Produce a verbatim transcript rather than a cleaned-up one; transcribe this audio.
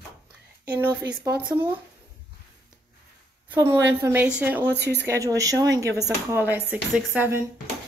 in Northeast Baltimore. For more information or to schedule a showing, give us a call at six six seven,